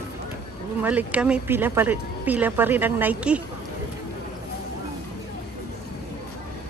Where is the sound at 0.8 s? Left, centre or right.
Centre.